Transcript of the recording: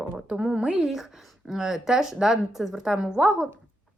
Тому ми їх теж, да, на це звертаємо увагу.